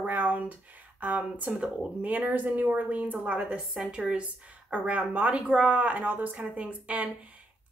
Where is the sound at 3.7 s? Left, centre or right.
Centre.